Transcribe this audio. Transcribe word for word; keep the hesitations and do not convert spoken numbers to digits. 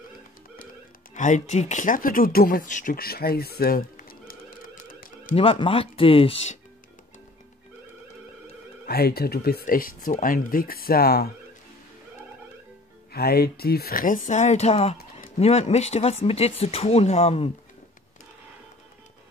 Halt die Klappe, du dummes Stück Scheiße. Niemand mag dich. Alter, du bist echt so ein Wichser. Halt die Fresse, Alter. Niemand möchte was mit dir zu tun haben.